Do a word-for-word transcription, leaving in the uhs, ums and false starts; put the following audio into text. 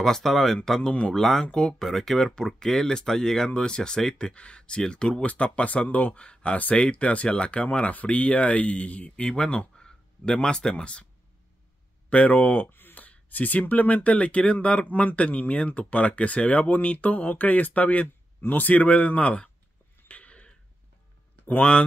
Va a estar aventando humo blanco, pero hay que ver por qué le está llegando ese aceite. Si el turbo está pasando aceite hacia la cámara fría y, y bueno, demás temas. Pero si simplemente le quieren dar mantenimiento para que se vea bonito, ok, está bien, no sirve de nada. Cuando